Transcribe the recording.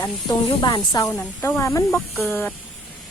อันตรงอยู่บ้านเซานั่นแต่ว่ามันบ่เกิด